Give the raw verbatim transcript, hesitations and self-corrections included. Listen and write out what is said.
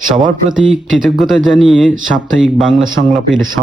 সবার প্রতি কৃতজ্ঞতা জানিয়ে সাপ্তাহিক বাংলা সংলাপের।